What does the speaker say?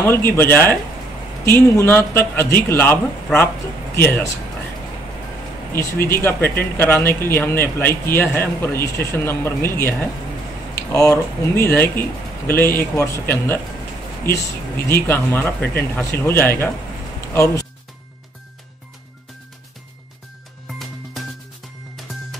चावल की बजाय 3 गुना तक अधिक लाभ प्राप्त किया जा सकता है। इस विधि का पेटेंट कराने के लिए हमने अप्लाई किया है, हमको रजिस्ट्रेशन नंबर मिल गया है और उम्मीद है कि अगले एक वर्ष के अंदर इस विधि का हमारा पेटेंट हासिल हो जाएगा और।